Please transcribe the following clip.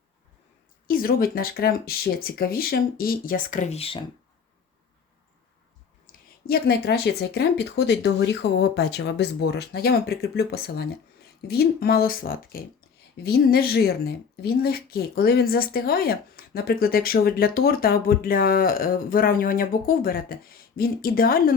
І зробить наш крем ще цікавішим і яскравішим. Як найкраще цей крем підходить до горіхового печива без борошна. Я вам прикріплю посилання. Він малосладкий, він не жирний, він легкий. Коли він застигає, наприклад, якщо ви для торта або для виравнювання боков берете, він ідеально.